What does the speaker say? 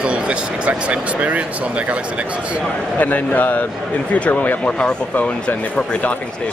This exact same experience on their Galaxy Nexus. And then in future, when we have more powerful phones and the appropriate docking stations,